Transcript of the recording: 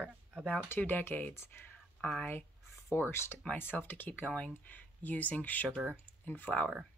About 2 decades, I forced myself to keep going using sugar and flour.